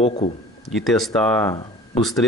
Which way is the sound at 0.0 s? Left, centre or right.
Left.